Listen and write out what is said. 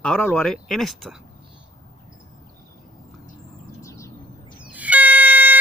Ahora lo haré en esta.